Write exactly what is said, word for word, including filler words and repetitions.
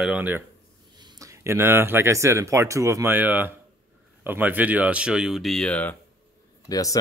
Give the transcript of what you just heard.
Right on there. In uh, like I said, in part two of my uh, of my video, I'll show you the uh, the assembly.